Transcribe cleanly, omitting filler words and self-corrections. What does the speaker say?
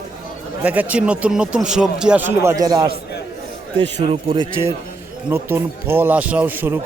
দেখাচ্ছি নতুন নতুন সবজি আসলে বাজারে আসতে শুরু করেছে, নতুন ফল আসাও শুরু।